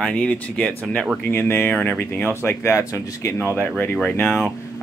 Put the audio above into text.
I needed to get some networking in there and everything else like that, so I'm just getting all that ready right now.